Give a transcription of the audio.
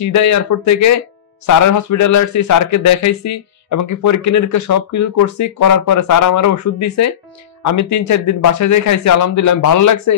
সিধা এয়ারপোর্ট থেকে স্যারের হসপিটালে আসছি, স্যারকে দেখাইছি এবং কি পরীক্ষা নিরীক্ষা সবকিছু করছি। করার পরে স্যার আমার ওষুধ দিছে, আমি 3-4 দিন বাসায় যেয়ে খাইছি, আলহামদুলিল্লাহ ভালো লাগছে।